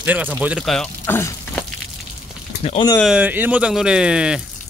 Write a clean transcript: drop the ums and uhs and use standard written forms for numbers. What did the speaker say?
내려가서 한번 보여드릴까요? 네, 오늘 일모장 논에.